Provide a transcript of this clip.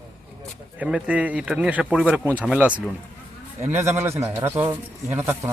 এমনিতে এটা নিয়ে সে পরিবারে কোনো ঝামেলা ছিল না? এমনি ঝামেলা আছে না, এরা তো এখানে থাকতো না।